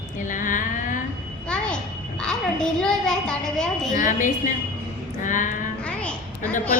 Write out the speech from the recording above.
એલા હા. મમ્મી, મારો ઢીલો બે તારે બે ઢીલો. હા, બેસ ને. હા. મમ્મી. આ તો.